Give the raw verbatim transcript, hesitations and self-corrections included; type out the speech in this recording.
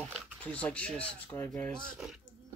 Please like, share, subscribe, guys.